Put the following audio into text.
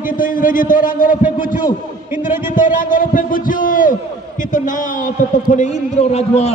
কিন্তু ইন্দ্রজিৎ ওরাং ওরফে গুজু, ইন্দ্রজিৎ ওরাং ওরফে গুজু, কিন্তু না, ততক্ষণে ইন্দ্র রাজওয়ার।